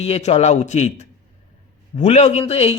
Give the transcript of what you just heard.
চলা উচিত। ভুলেও কিন্তু এই।